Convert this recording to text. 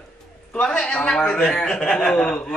Keluarnya enak gitu.